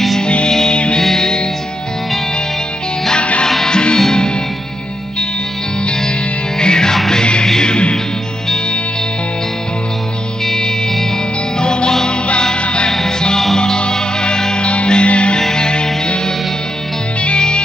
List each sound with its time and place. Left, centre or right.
0.2 s music: left
0.5 s music: centre
0.7 s music: left
3.2 s music: left
3.4 s music: centre
6.6 s music: centre
10.4 s music: centre
12.9 s music: centre
15.3 s music: centre